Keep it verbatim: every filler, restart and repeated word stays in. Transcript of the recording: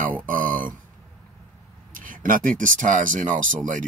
Now, uh, and I think this ties in also, ladies.